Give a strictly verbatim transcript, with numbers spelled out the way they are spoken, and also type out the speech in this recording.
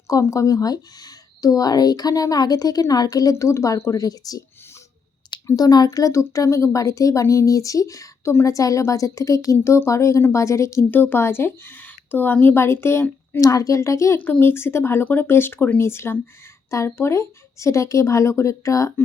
কম কমই হয়। তো আর এখানে আমি আগে থেকে নারকেলের দুধ বার করে রেখেছি। তো নারকেলের দুধটা আমি বাড়িতেই বানিয়ে নিয়েছি। তোমরা চাইলে বাজার থেকে কিনতেও পারো, এখানে বাজারে কিনতেও পাওয়া যায়। তো আমি বাড়িতে নারকেলটাকে একটু মিক্সিতে ভালো করে পেস্ট করে নিয়েছিলাম। তারপরে সেটাকে ভালো করে একটা।